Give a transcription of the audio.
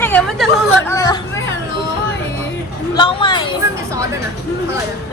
อย่างงั้นมันจะรู้รสอะไร ไม่อร่อย ลองใหม่ มันมีซอสด้วยนะอร่อยนะ